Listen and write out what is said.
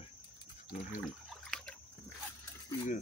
Go ahead and do this.